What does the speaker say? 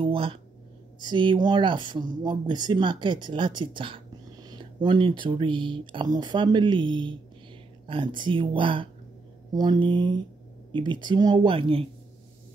Wa tí wọ́n rà fún wọn gbé sí market láti tà. Wọ́n nítorí àwọn family àǹtí wa, wọ́n ní ibi tí wọ́n wà yẹn.